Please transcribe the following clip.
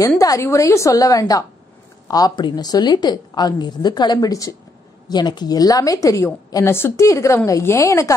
எந்த அறிவுரையும் சொல்ல வேண்டாம் அப்படின்னு சொல்லிட்டு அங்கிருந்து கிளம்பிடுச்சு. எனக்கு எல்லாமே தெரியும், என்னை சுத்தி இருக்கிறவங்க ஏன் எனக்கு